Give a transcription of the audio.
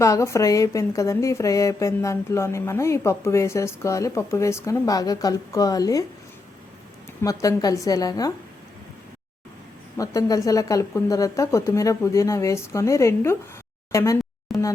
బాగా ఫ్రై అయిపోయింది కదండి. ఈ ఫ్రై అయిపోయిన దాంట్లోని మనం ఈ పప్పు వేసేసుకోవాలి. పప్పు వేసుకొని బాగా కలుపుకోవాలి మొత్తం కలిసేలాగా. మొత్తం కలిసేలా కలుపుకున్న తర్వాత కొత్తిమీర పుదీనా వేసుకొని 2 లెమన్.